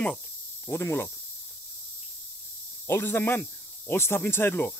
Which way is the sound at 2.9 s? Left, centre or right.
Left.